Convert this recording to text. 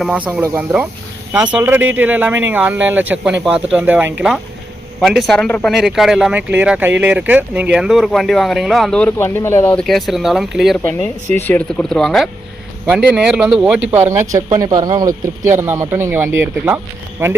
மாதம் உங்களுக்கு வந்துடும். நான் சொல்கிற டீட்டெயில் எல்லாமே நீங்கள் ஆன்லைனில் செக் பண்ணி பார்த்துட்டு வந்து வாங்கிக்கலாம். வண்டி சரண்டர் பண்ணி ரெக்கார்டு எல்லாமே கிளியராக கையிலே இருக்குது. நீங்கள் எந்த ஊருக்கு வண்டி வாங்குறீங்களோ அந்த ஊருக்கு வண்டி மேலே ஏதாவது கேஸ் இருந்தாலும் கிளியர் பண்ணி சிசி எடுத்து கொடுத்துருவாங்க. வண்டியை நேரில் வந்து ஓட்டி பாருங்கள், செக் பண்ணி பாருங்கள். உங்களுக்கு திருப்தியாக இருந்தால் மட்டும் நீங்கள் வண்டி எடுத்துக்கலாம். வண்டி.